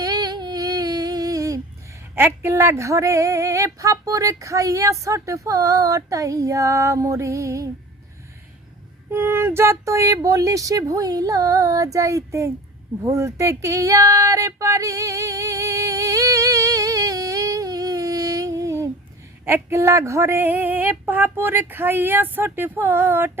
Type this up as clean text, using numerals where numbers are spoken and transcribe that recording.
একলা ঘরে ফাপড় খাইয়া ছটফটাইয়া মরি। যতই বলিস ভুইলা যাইতে, ভুলতে কি আর পারি? একলা ঘরে পাপড় খাইয়া ছটফট।